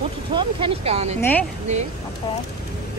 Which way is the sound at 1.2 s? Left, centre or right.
Centre.